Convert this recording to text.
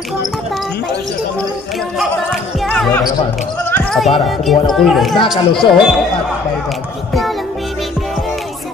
Ayan na naman. Abara, kumuha ng bulo. Nakalusot at may Ikaw lang, baby girl.